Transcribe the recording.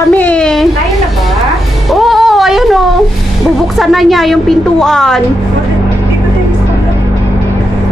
Kami. Tayo na ba? Oo, ayan o. Bubuksan na niya yung pintuan. Dito tayo sa kabila.